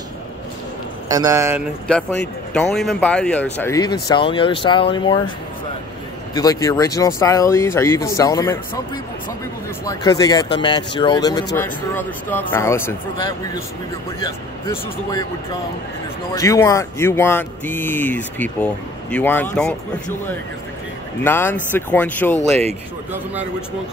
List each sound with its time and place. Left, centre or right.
1.1 s speech: centre
1.9 s speech: centre
6.3 s speech: centre
9.8 s speech: centre
14.7 s speech: centre
16.3 s speech: centre
21.2 s speech: centre